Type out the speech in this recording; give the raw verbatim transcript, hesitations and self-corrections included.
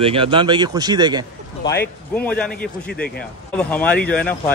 देखें अदनान भाई की खुशी देखें, बाइक गुम हो जाने की खुशी देखें आप। अब हमारी जो है ना।